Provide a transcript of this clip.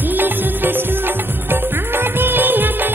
Yesu Kristu.